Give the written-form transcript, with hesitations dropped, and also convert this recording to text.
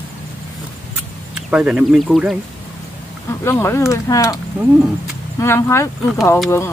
បើតែមានគូដែរ លងមកគឺថាញ៉ាំហើយក៏រឿង។